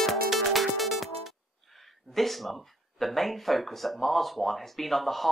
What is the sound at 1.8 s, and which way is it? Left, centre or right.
Speech, centre.